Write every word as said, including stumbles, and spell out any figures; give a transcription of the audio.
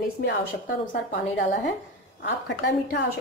इसमें आवश्यकता अनुसार पानी डाला है। आप खट्टा मीठा।